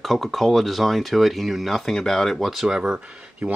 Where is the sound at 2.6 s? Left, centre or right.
Centre.